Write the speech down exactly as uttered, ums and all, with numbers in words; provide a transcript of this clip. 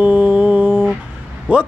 What?